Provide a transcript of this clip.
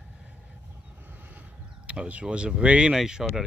Oh, it was a very nice shot.